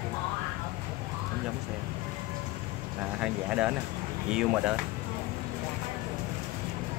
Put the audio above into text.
Không giống xe. À, khán giả đến nè, nhiều mà đến.